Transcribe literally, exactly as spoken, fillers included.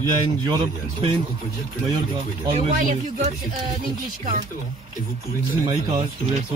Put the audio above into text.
Yeah, in Europe, Spain, Mallorca. Always. Why have you got an English car? This is my car.